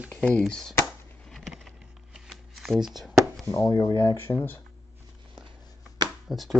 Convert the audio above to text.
Case based on all your reactions. Let's do